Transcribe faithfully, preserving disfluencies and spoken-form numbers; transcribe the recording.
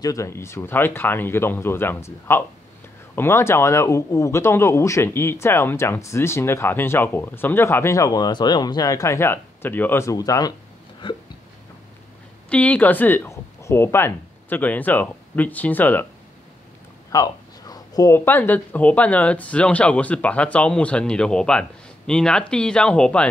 就只能移除，它会卡你一个动作这样子。好，我们刚刚讲完了五五个动作五选一，再来我们讲执行的卡片效果。什么叫卡片效果呢？首先我们先来看一下，这里有二十五张。第一个是伙伴，这个颜色绿青色的。好，伙伴的伙伴呢，使用效果是把它招募成你的伙伴。你拿第一张伙伴。